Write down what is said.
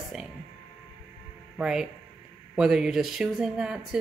Right? Whether you're just choosing not to.